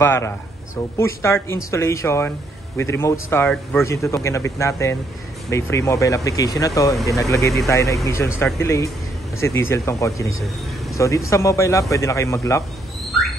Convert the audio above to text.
Navara. So push start installation with remote start version 2 itong kinabit natin. May free mobile application na to, and then naglagay din tayo ng ignition start delay kasi diesel tong kotse ni sir. So dito sa mobile app, pwede na kayo mag-lock.